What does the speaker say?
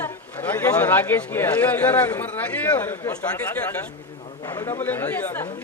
Rakesh.